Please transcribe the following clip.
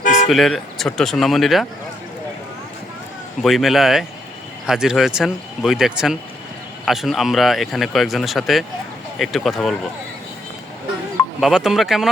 স্কুলের ছোট্ট সোনামণিরা বইমেলায় হাজির হয়েছেন, বই দেখছেন। আসুন আমরা এখানে কয়েকজনের সাথে একটু কথা বলবো। বাবা, তোমরা কেমন?